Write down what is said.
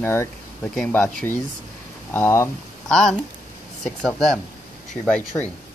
Generic looking batteries, and 6 of them, 3 by 3.